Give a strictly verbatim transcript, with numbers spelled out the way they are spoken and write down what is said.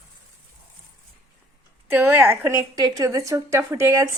তো এখন একটু একটু ওদের চোখটা ফুটে গেছে।